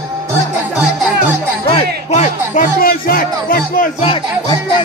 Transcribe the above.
Vai, vai, vai com o Isaac, vai com o Isaac, vai com o